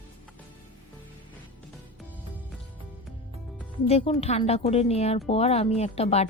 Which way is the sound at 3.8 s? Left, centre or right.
Centre.